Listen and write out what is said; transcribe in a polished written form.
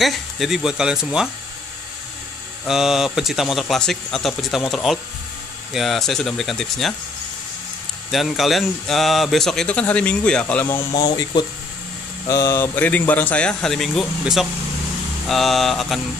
Oke, jadi buat kalian semua pencinta motor klasik atau pencinta motor old, ya saya sudah memberikan tipsnya. Dan kalian besok itu kan hari Minggu ya, kalau mau ikut riding bareng saya hari Minggu besok akan.